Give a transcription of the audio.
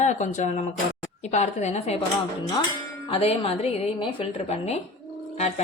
கொஞ்சம் நமக்கு. இப்போ அடுத்தது என்ன செய்ய போகிறோம் அப்படின்னா, அதே மாதிரி இதையுமே ஃபில்ட்ரு பண்ணி ஆட்.